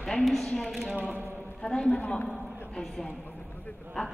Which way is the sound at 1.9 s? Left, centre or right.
Left.